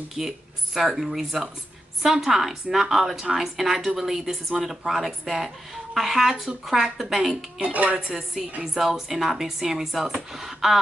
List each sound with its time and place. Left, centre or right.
0.2 s a woman's voice: centre
7.6 s speech: right
8.1 s a woman's voice: centre